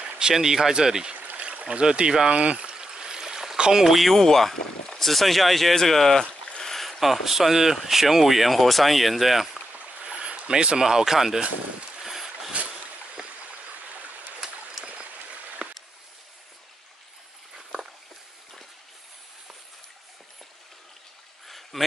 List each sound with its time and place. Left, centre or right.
0.3 s speech: centre
1.1 s stream: right
1.4 s stream: right
3.8 s speech: centre
4.1 s speech: centre
6.2 s boat: left
6.6 s speech: centre
9.7 s a sound: right; by 11.4 s centre
12.0 s boat: centre
12.5 s boat: right
13.1 s stream: right
15.6 s a sound: right
21.5 s a sound: centre